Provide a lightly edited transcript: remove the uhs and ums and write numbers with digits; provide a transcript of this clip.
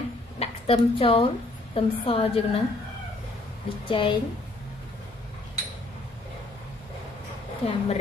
ដាក់ខ្ទឹមចូល ខ្ទឹមសយើងហ្នឹង ប៊ីចេង ចា។